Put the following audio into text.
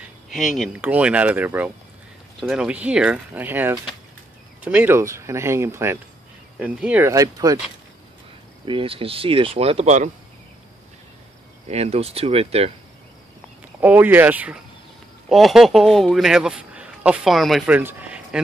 Hanging, growing out of there, bro. So then over here, I have tomatoes and a hanging plant. And here I put, you guys can see there's one at the bottom and those two right there. Oh yes. Oh, we're gonna have a farm, my friends.